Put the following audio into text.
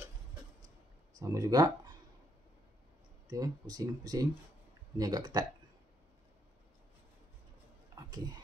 Sama juga. Kita pusing-pusing. Ini agak ketat. Okey.